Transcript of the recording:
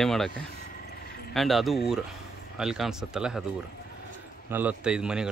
ಮಾಡೋಕ್ಕೆ. ಆ್ಯಂಡ್ ಅದು ಊರು ಅಲ್ಲಿ ಕಾಣಿಸುತ್ತಲ್ಲ, ಅದು ಊರು. 45 ಮನೆಗಳು.